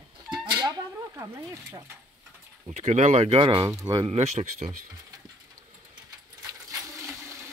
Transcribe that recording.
Ar abām rokām, lai iekšā. Un tikai nelaid garām, lai nešļakstās.